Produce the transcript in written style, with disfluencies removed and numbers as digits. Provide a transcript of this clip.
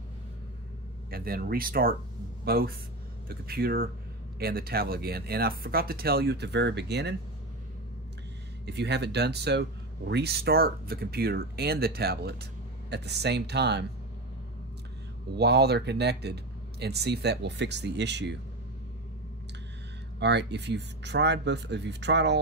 And then restart both the computer and the tablet again. And I forgot to tell you at the very beginning, if you haven't done so, restart the computer and the tablet at the same time while they're connected and see if that will fix the issue. All right, if you've tried all